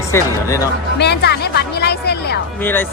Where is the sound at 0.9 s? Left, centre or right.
Left.